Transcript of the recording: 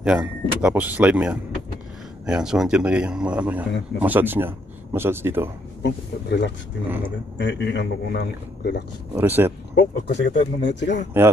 Yan. Tapos slide mo yan. Ayan. So, nandiyan na yung mga ano niya. Massage niya. Massage dito. Oh, relax. Tingnan natin. Eh, yung ano ko nang relax. Reset. Oh, kasi kita na sige. Ayan.